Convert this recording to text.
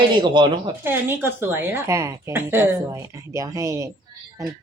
นี่ก็พอเนาะครับ แค่นี้ก็สวยละ ค่ะ แค่นี้ก็สวยอ่ะเดี๋ยวให้ท่าน